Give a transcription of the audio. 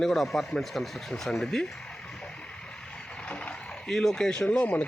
కూడా apartments constructions అండి ఇది. ఈ లొకేషన్లో మనకి.